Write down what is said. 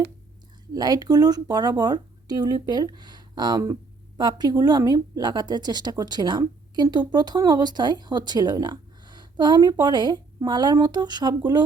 লাইটগুলোর বরাবর টিউলিপের পাপড়িগুলো আমি লাগাতে চেষ্টা করছিলাম, কিন্তু প্রথম অবস্থায় হচ্ছিলই না। তো আমি পরে মালার মতো সবগুলো।